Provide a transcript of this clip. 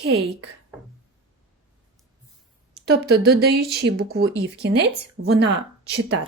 Cake. Тобто, додаючи букву І в кінець, вона читатиметься.